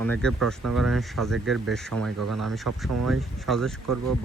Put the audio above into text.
অনেকে প্রশ্ন করেন সাজেকের বেশ সময় কখন। আমি সব সময় সাজেস্ট করব।